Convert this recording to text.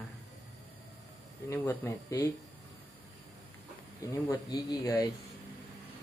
Ini buat matic, ini buat gigi guys.